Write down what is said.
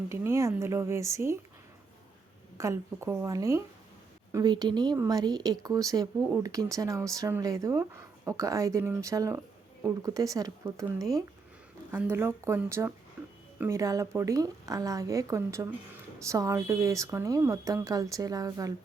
వీటిని అందులో వేసి కలుపుకోవాలి. వీటిని మరీ ఎక్కువసేపు ఉడికించని అవసరం లేదు. ఒక 5 నిమిషాలు ఉడికితే సరిపోతుంది. అందులో కొంచెం మిరియాల పొడి, అలాగే కొంచెం సాల్ట్ వేసుకొని మొత్తం కలిసేలాగా కలుపు.